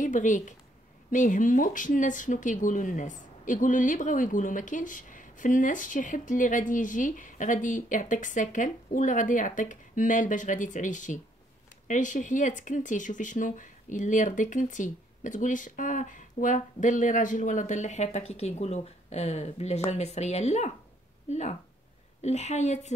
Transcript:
يبغيك. ما يهموكش الناس شنو كيقولوا، الناس يقولوا اللي بغاو يقولوا، ما كاينش في الناس شي حد اللي غادي يجي غادي يعطيك سكن ولا غادي يعطيك مال باش غادي تعيشي. عيشي حياتك انتي، شوفي شنو اللي يرضيك انتي. ما تقوليش وظل راجل ولا ظل حيطة كي كيقولوا باللهجة المصرية. لا لا، الحياة.